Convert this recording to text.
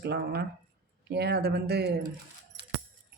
ஏன் அதை வந்து.